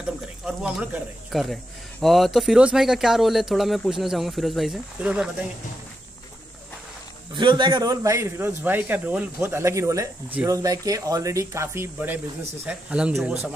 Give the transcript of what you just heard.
खत्म करेंगे और वो हम लोग कर रहे हैं। कर रहे हैं। और तो फिरोज़ भाई का क्या रोल है, थोड़ा मैं पूछना चाहूँगा फिरोज़ भाई से। फिरोज़ भाई बताएंगे। फिरोज भाई का रोल, भाई फिरोज भाई का रोल बहुत अलग ही रोल है। फिरोज भाई के ऑलरेडी काफी बड़े बिजनेसेस हैं जो वो।